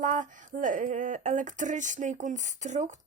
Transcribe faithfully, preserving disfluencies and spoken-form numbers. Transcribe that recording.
Електричний конструктор.